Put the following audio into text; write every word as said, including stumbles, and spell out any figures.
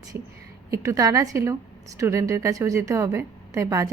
একটু তাড়া ছিল, স্টুডেন্টের কাছেও যেতে হবে, তাই বাজার।